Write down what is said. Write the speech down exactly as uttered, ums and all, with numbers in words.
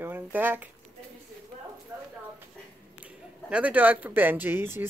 Going back. Another dog for Benji. He's used.